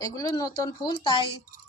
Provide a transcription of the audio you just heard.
এগুলো নতুন ফুল, তাই।